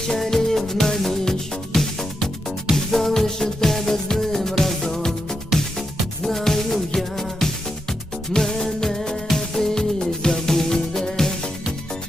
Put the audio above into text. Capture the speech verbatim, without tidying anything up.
Чарівна ніч, залишу тебе з ним разом. Знаю я, мене ти забудеш.